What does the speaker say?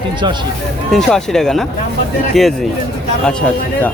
380। 380 টাকা না কেজি? আচ্ছা আচ্ছা আচ্ছা।